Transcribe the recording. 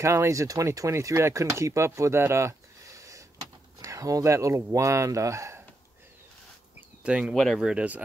Colonies in 2023. I couldn't keep up with that, all that little wand thing, whatever it is.